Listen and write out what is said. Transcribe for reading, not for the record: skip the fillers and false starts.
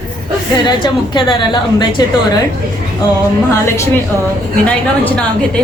घराच्या मुख्य दाराला आंब्याचे तोरण, महालक्ष्मी विनायकरावांचे नाव घेते.